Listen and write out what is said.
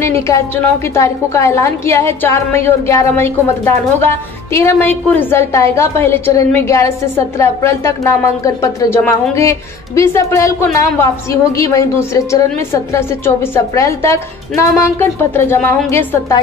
ने निकाय चुनाव की तारीखों का ऐलान किया है। 4 मई और 11 मई को मतदान होगा। 13 मई को रिजल्ट आएगा। पहले चरण में 11 से 17 अप्रैल तक नामांकन पत्र जमा होंगे। 20 अप्रैल को नाम वापसी होगी। वहीं दूसरे चरण में 17 से 24 अप्रैल तक नामांकन पत्र जमा होंगे। 27